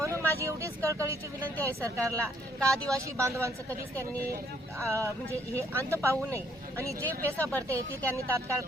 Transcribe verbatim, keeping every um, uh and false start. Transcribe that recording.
म्हणून माझी एवढीच कळकळीची विनंती आहे सरकारला का आदिवासी बांधवांचं कधीच त्यांनी अं, म्हणजे हे अंत पाहू नये आणि जे पैसा भरते ते त्यांनी तात्काळ.